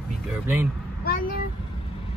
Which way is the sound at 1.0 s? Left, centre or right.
Left.